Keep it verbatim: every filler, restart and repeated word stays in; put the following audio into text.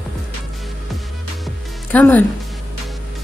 Come on.